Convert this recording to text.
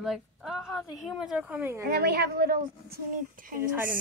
Like, oh, the humans are coming. And then we have little teeny tiny.